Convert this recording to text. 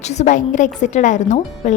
അച്ചൂസ് ഭയങ്കര എക്സൈറ്റഡ് ആയിരുന്നു.